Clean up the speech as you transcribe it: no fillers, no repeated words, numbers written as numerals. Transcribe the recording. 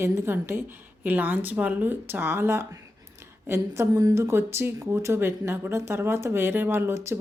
ఎందుకంటే ఈ లాంచ్ వాళ్ళు చాలా ఎంత ముందుకొచ్చి కూర్చోబెట్టినా కూడా తర్వాత వేరే వాళ్ళు వచ్చి.